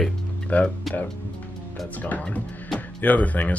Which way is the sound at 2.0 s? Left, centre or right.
Left.